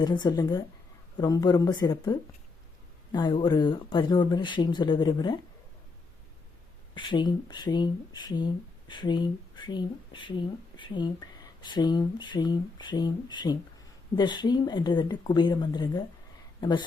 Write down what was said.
சொல்லுங்கள். ரொம்ப ரொம்ப சிறப்பு. நான் ஒரு 11 முறை ஸ்ரீம் சொல்ல விரும்புகிறேன். ஸ்ரீம் ஸ்ரீம் ஸ்ரீம் ஸ்ரீம் ஸ்ரீம் ஸ்ரீம் ஸ்ரீம் ஸ்ரீம் ஸ்ரீம் ஸ்ரீம் ஸ்ரீம். இந்த ஸ்ரீம் என்றது வந்து குபேர மந்திரங்க. நம்ம.